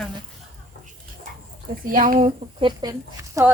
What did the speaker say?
ก็สิเอาเพชรเป็นซอย